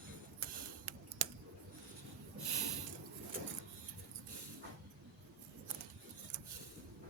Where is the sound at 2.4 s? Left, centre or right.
Right.